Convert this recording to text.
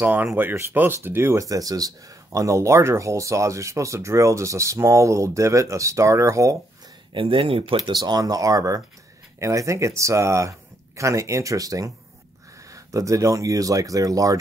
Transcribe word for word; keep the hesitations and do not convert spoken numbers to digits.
On what you're supposed to do with this is, on the larger hole saws, you're supposed to drill just a small little divot, a starter hole, and then you put this on the arbor. And I think it's uh, kind of interesting that they don't use like their larger